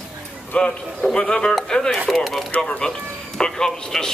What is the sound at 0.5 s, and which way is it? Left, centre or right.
Speech, left.